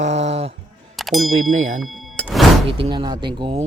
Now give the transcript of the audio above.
Full wave na yan. Titingnan natin kung